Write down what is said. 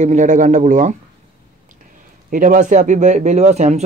මිලට ගන්න පුළුවන්. ඊට පස්සේ අපි බැලුවා Samsung.